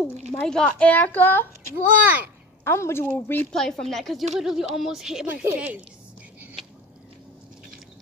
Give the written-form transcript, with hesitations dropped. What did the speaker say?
Oh my God, Erica. What? I'm gonna do a replay from that because you literally almost hit my face.